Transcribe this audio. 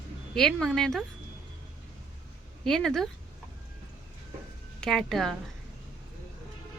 ಏನು ಮಗನೇ ಅದು? ಏನದು? ಕ್ಯಾಟ?